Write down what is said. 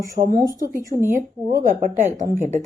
সমস্ত কিছু নিয়ে পুরো ব্যাপারটা একদম ঘেঁটে।